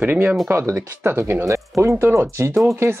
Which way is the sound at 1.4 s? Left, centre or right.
Right.